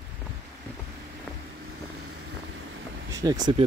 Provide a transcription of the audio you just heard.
Śnieg sypie.